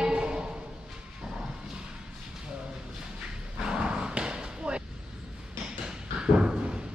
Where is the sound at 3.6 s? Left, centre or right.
Centre.